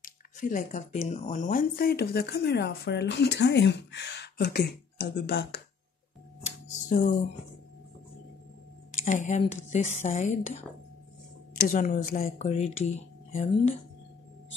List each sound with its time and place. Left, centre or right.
0.0 s squish: left
1.0 s speech: left
6.4 s music: left
9.0 s speech: left
11.6 s speech: left